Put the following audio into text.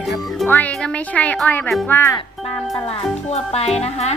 อ้อยก็ไม่ใช่อ้อยแบบว่าตามตลาดทั่วไปนะคะ